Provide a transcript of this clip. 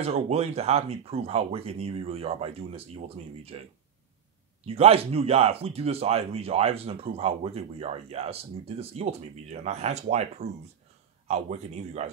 Are willing to have me prove how wicked and evil you really are by doing this evil to me, VJ. You guys knew, yeah, if we do this to I and VJ, I was going to prove how wicked we are, yes. And you did this evil to me, VJ, and that's why I proved how wicked and evil you guys